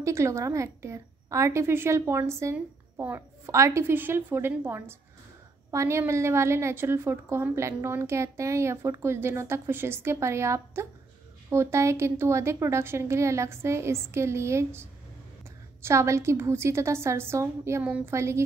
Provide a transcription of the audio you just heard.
Kilogram hectare. Artificial food in ponds. पानी में मिलने वाले नेचुरल फूड को हम प्लैंकटन कहते हैं। यह फूड कुछ दिनों तक फिशेस के पर्याप्त होता है, किंतु अधिक प्रोडक्शन के लिए अलग से इसके लिए चावल की भूसी तथा सरसों या मूंगफली की।